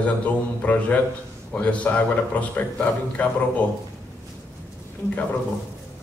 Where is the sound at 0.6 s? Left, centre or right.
Centre.